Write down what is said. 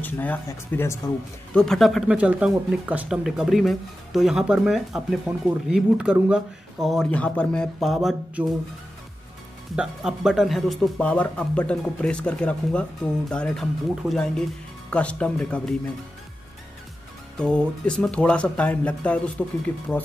नया एक्सपीरियंस करूँ। तो फटाफट मैं चलता हूँ अपने कस्टम रिकवरी में। तो यहाँ पर मैं अपने फ़ोन को रीबूट करूँगा और यहाँ पर मैं पावर जो अप बटन है दोस्तों, power up button को प्रेस करके रखूँगा तो डायरेक्ट हम बूट हो जाएंगे कस्टम रिकवरी में। तो इसमें थोड़ा सा टाइम लगता है दोस्तों, क्योंकि प्रोसेस।